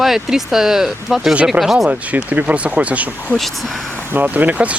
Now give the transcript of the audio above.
324, Ти вже пригала, чи тобі просто хочеться, щоб. Хочется. Ну, а тобі не кажеться,